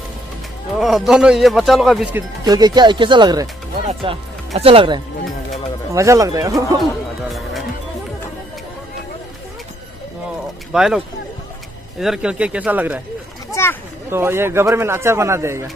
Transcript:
तो दोनों ये बच्चा लोग का बीच खेल के क्या कैसा लग रहा है? बहुत अच्छा। अच्छा लग रहा है? मजा लग रहा है। मजा लग रहा है। मजा लग रहा है। तो भाई लोग, इधर खेल के कैसा लग रहा है? अच्छा। तो ये गवर्नमेंट अच्छा बना देगा।